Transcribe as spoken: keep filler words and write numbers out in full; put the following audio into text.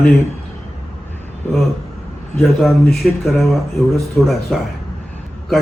आणि अ, ज्याचा निषेध करावा एवढंच थोडासा आहे.